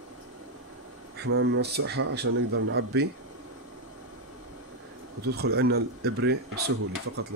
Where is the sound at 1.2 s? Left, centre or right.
Right.